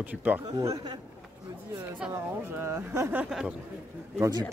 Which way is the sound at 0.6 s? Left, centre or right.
Right.